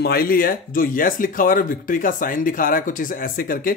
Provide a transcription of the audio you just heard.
Smiley है जो yes लिखा हुआ है, विक्ट्री का साइन दिखा रहा है कुछ इसे ऐसे करके।